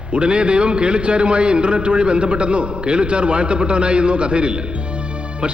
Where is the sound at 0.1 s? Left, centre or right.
Right.